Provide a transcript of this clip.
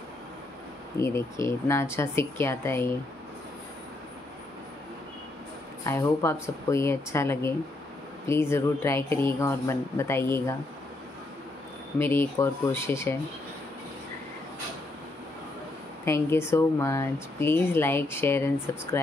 ये देखिए इतना अच्छा सिक के आता है ये। I hope आप सबको ये अच्छा लगे। प्लीज़ ज़रूर ट्राई करिएगा और बताइएगा। मेरी एक और कोशिश है। Thank you so much. Please like, share and subscribe.